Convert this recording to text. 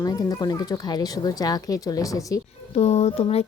কিন্তু কোনো কিছু খাইনি, শুধু চা খেয়ে চলে এসেছি। তো তোমরা।